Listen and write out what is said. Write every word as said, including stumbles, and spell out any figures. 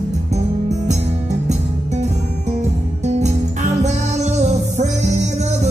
I'm not afraid of.